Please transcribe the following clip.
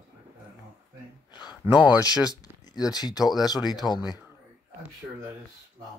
Like that on the thing. No, it's just that's what he told me. Right. I'm sure that his mom.